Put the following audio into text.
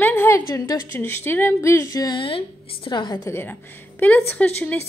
Mən hər gün 4 gün işləyirəm, bir gün istirahət edirəm. Belə çıxır ki, neçə